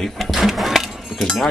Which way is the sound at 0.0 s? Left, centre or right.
Centre.